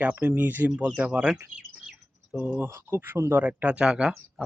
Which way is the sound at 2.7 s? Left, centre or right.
Right.